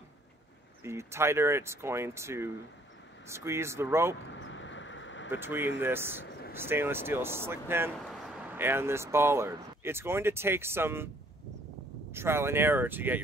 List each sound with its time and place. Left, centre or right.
0.8 s speech: centre
4.3 s vehicle: left
5.3 s speech: centre
12.1 s speech: centre